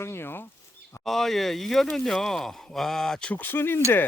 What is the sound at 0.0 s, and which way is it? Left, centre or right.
Speech, left.